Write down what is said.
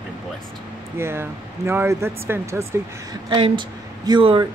Been blessed. Yeah, no, that's fantastic. And you're